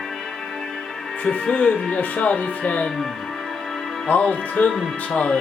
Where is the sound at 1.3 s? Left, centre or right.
Left.